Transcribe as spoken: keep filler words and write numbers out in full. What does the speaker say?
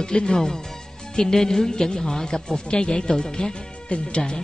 Linh hồn thì nên hướng dẫn họ gặp một cha giải tội khác từng trải.